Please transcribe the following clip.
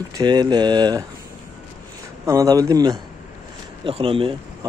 TL. Anlatabildim mi? Ekonomi.